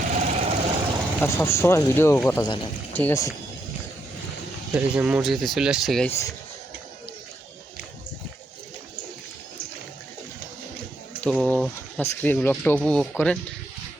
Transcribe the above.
আর সবসময় ভিডিও করা যায় না, ঠিক আছে। এই যে মসজিদে চলে আসছে গাইস। তো আজকে এই ব্লগটা উপভোগ করেন।